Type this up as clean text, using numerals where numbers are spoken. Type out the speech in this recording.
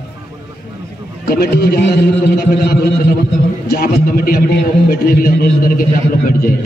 Committee जहां पर committee आपको बैठने के लिए अनुरोध करके फिर आप लोग बैठ जाइए।